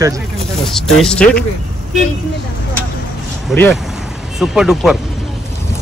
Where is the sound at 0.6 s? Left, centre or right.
Centre.